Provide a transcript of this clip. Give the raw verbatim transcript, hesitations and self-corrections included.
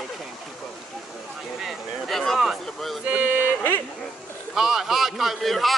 They can't keep up with the uh, schedule. High, high, Kymir, high.